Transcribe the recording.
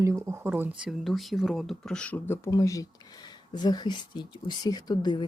Охоронців, духів роду, прошу, допоможіть, захистіть усіх, хто дивиться.